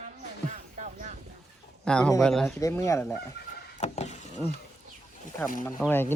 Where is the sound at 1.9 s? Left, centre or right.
Centre.